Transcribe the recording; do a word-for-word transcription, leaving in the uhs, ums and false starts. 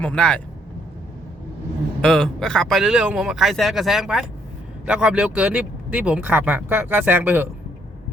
ผมได้ เออ ก็ขับไปเรื่อยๆของผมอะใครแซงก็แซงไป แล้วความเร็วเกินที่ที่ผมขับอ่ะก็ก็แซงไปเถอะ